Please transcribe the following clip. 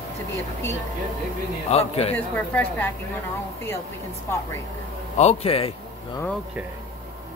To be at the peak. Okay. Because we're fresh packing on our own field, we can spot rake. Okay. Okay.